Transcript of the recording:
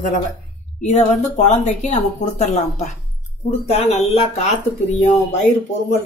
தடவை இதை வந்து குழந்தைக்கு நம்ம கொடுத்துடலாம்ப்பா. கொடுத்தா நல்லா காற்று பிரியும், வயிறு பொறுமல்.